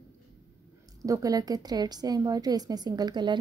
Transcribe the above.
दो कलर के थ्रेड से एम्ब्रॉयडरी, इसमें सिंगल कलर।